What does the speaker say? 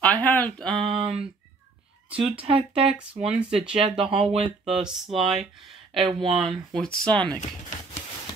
I have two tech decks. One's the Jet the Hall with the Sly, and one with Sonic.